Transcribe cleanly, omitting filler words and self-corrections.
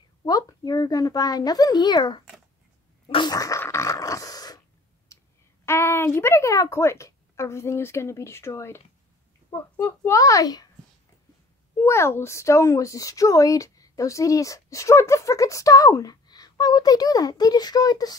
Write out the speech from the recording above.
Welp, you're gonna find nothing here. And you better get out quick. Everything is gonna be destroyed. Why? Well, stone was destroyed. Those idiots destroyed the frickin' stone. Why would they do that? They destroyed the